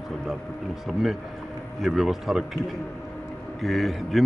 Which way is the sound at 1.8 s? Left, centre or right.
Centre.